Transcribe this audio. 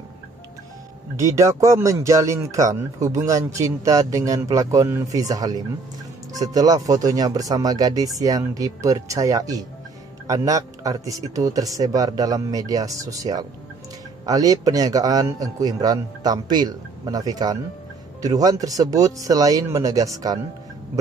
Didakwa menjalinkan hubungan cinta dengan pelakon Fiza Halim setelah fotonya bersama gadis yang dipercayai anak artis itu tersebar dalam media sosial. Ahli perniagaan Engku Emran tampil menafikan tuduhan tersebut selain menegaskan.